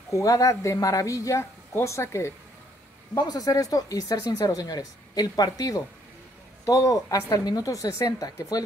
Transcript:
Jugada de maravilla, cosa que... Vamos a hacer esto y ser sinceros, señores. El partido, todo hasta el minuto 60, que fue el